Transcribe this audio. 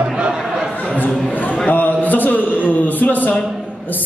हजुर। जस्तो सुरज सर।